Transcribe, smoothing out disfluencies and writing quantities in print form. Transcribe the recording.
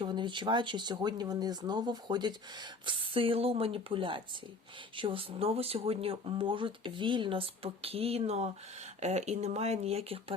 Вони відчувають, що сьогодні вони знову входять в силу маніпуляцій, що знову сьогодні можуть вільно, спокійно і немає ніяких.